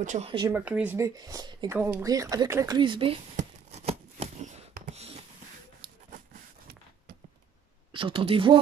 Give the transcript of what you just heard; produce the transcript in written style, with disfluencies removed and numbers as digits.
Tiens, j'ai ma clé USB. Les gars, on va ouvrir avec la clé USB. J'entends des voix.